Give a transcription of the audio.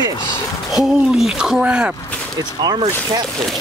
Holy crap! It's armored catfish.